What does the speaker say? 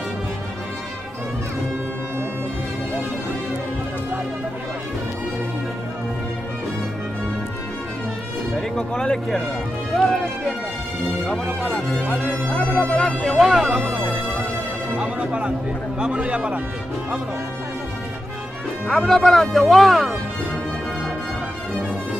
Perico, cola a la izquierda. Cola a la izquierda. Y vámonos para adelante, ¿vale? Vámonos para adelante, Juan. Vámonos. Vámonos para adelante. Vámonos ya para adelante. Vámonos. Vámonos para adelante, Juan.